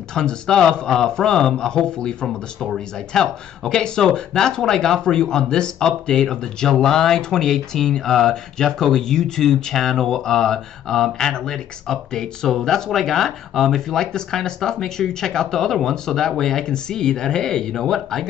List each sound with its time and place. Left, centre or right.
0.1 s speech: centre
2.2 s speech: centre
17.8 s speech: centre